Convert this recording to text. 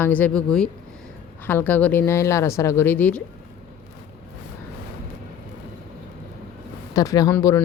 ভাঙি যাইবো গই। হালকা গরিনে লাড়াচাড়া গরি দির। তারফরে এহন বরনি।